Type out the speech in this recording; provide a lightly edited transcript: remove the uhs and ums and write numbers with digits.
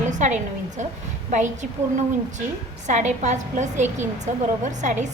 9.5 inch. बाहीची पूर्ण उंची 5.5 plus 1 inch बरोबर.